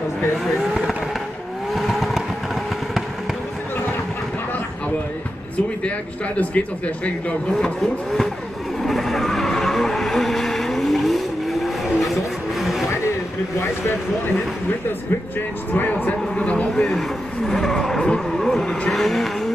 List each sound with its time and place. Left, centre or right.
0.6 s fireworks: centre
1.8 s vehicle: centre
5.9 s speech: left
7.5 s speech: centre
8.8 s vehicle: centre
13.6 s speech: left
15.7 s a man's voice: left
16.7 s speech: centre
17.5 s vehicle: centre
18.4 s speech: centre